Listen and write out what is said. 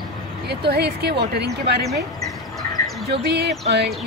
ये तो है इसके वाटरिंग के बारे में। जो भी ये।